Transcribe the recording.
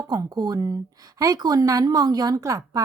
ของคุณ ให้คุณนั้นมองย้อนกลับไป